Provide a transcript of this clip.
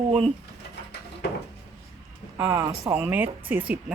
น2เมตร40นะ